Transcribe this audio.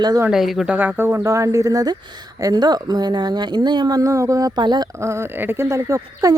ഉള്ളതുകൊണ്ടായിരിക്കും കേട്ടോ കാക്ക കൊണ്ടുപോകാണ്ടിരുന്നത്. എന്തോ പിന്നെ ഇന്ന് ഞാൻ വന്ന് നോക്കുമ്പോൾ പല ഇടയ്ക്കും തലയ്ക്കും ഒക്കെ.